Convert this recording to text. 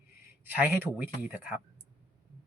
ใช้ให้ถูกวิธีเถอะครับ